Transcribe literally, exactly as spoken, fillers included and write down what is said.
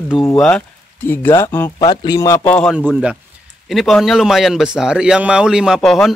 dua, tiga, empat, lima pohon Bunda. Ini pohonnya lumayan besar. Yang mau lima pohon.